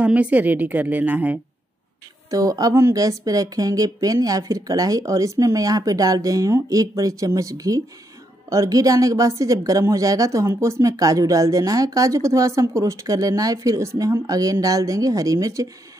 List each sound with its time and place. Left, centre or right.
0.0 s speech: centre
2.3 s a woman's voice: right